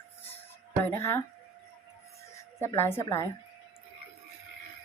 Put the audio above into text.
อร่อยนะคะ แซ่บหลายแซ่บหลาย